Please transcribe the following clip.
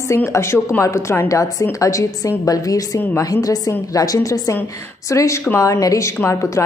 Singh, Ashok Kumar पुत्र अंडाज सिंह, अजीत सिंह, बलवीर सिंह, महेंद्र सिंह, राजेंद्र सिंह, सुरेश कुमार, नरेश कुमार पुत्र।